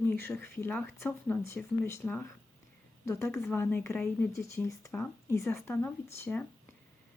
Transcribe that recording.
Trudniejszych chwilach cofnąć się w myślach do tak zwanej krainy dzieciństwa i zastanowić się,